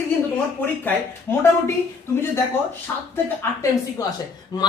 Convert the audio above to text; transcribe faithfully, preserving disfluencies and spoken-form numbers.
কিন্তু তোমার পরীক্ষায় মোটামুটি তুমি যদি দেখো সাত থেকে আটটা এমসিকিউ আসে।